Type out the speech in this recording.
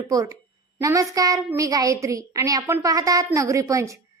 Report. नमस्कार, मी गायत्री आणि आपण पाहत आहात नगरी पंच.